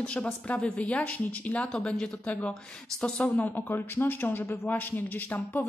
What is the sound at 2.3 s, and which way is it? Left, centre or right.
Speech, left.